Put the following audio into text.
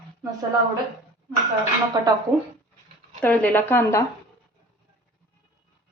नसेल आवडत नका टाकू. तळलेला कांदा.